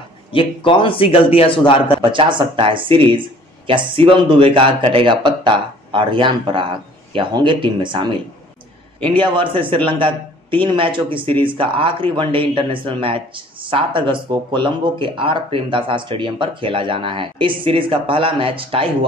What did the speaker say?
ये कौन सी गलतियां सुधार कर बचा सकता है सीरीज? क्या शिवम दुबे का कटेगा पत्ता और रियान पराग क्या होंगे टीम में शामिल? इंडिया वर्सेस श्रीलंका 3 मैचों की सीरीज का आखिरी one day international match 7 अगस्त को कोलंबो के are Premadasa stadium पर खेला जाना है। इस सीरीज का पहला मैच टाई हुआ।